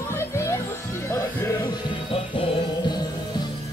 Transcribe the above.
А девушки потом.